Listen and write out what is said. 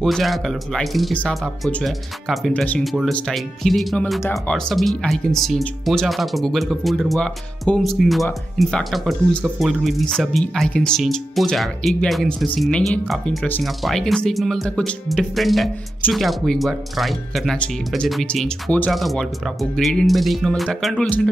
हो जाएगा। Colourful icon के साथ आपको जो है काफ़ी interesting folder style भी देखने को मिलता है और सभी आइकन चेंज हो जाता है। आपका गूगल का फोल्डर हुआ, होम स्क्रीन हुआ, इनफैक्ट आपका टूल्स का फोल्डर में भी सभी आइकन्स चेंज हो जाएगा, एक भी आइकन्स मिसिंग नहीं है। काफ़ी इंटरेस्टिंग आपको आइकन्स देखने को मिलता है, कुछ डिफरेंट है जो कि आपको एक बार ट्राई करना चाहिए। बजट भी चेंज हो जाता है, वॉलपेपर आपको ग्रेडियंट में देखने को मिलता है। Control centre.